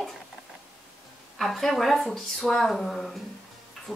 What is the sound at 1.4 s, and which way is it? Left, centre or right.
A woman's voice, centre.